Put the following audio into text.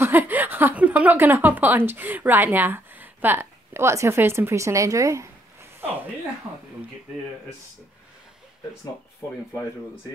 I'm not going to hop on right now. But what's your first impression, Andrew? Oh yeah, I think we'll get there. It's not fully inflated with its